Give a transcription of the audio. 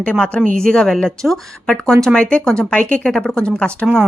మాత్రం ఈజీగా వెళ్ళొచ్చు. బట్ కొంచెం అయితే కొంచెం పైకి ఎక్కేటప్పుడు కొంచెం కష్టంగా.